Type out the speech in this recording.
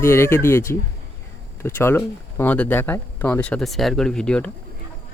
দিয়ে রেখে দিয়েছি। তো চলো তোমাদের দেখায়, তোমাদের সাথে শেয়ার করি ভিডিওটা।